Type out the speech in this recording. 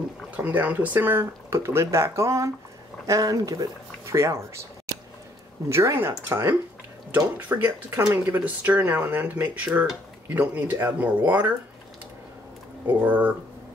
Come down to a simmer, put the lid back on, and give it 3 hours. During that time, don't forget to come and give it a stir now and then to make sure you don't need to add more water or